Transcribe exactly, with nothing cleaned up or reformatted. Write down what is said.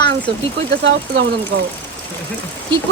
আনছো কি কইতেছাও সোজা মতন কও কি।